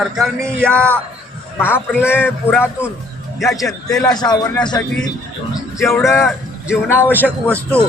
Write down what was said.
सरकारने या महाप्रलय पुरातून या जनतेला सावरण्यासाठी जेवढं जीवनावश्यक वस्तू.